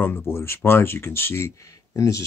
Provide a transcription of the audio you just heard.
From the boiler supply, as you can see, and this is